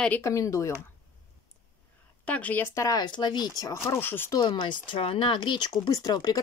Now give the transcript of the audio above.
Рекомендую. Также я стараюсь ловить хорошую стоимость на гречку быстрого приготовления.